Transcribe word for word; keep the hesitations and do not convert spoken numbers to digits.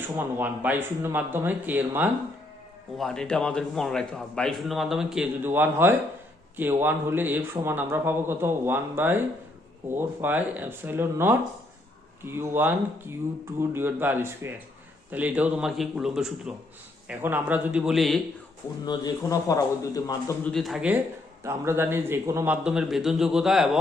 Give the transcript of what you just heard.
সমান ওয়ান, বায়ু শূন্য মাধ্যমে কে এর মান ওয়ান। এটা আমাদেরকে মনে রাখতে হবে। বায়ু শূন্য মাধ্যমে কে যদি ওয়ান হয়, কে ওয়ান হলে এফ সমান আমরা পাবো কত? One by four pi epsilon naught Q one Q two divide by R square. তাহলে এটাও তোমার কি কুলম্বের সূত্র। এখন আমরা যদি বলি অন্য যে কোনো পরাবৈদ্যুতিক মাধ্যম যদি থাকে, তা আমরা জানি যে কোনো মাধ্যমের ভেদনযোগ্যতা এবং